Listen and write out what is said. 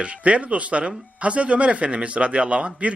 Değerli dostlarım, Hazreti Ömer Efendimiz radıyallahu anh bir